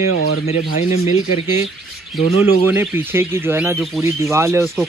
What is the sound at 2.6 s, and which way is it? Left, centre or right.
Speech, centre.